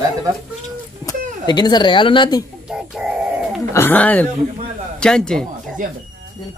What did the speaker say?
¿De quién es el regalo, Nati? Ah, del chanche. Siempre.